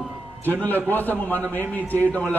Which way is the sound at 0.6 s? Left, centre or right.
Left.